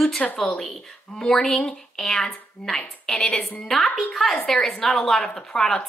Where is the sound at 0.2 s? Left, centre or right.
Centre.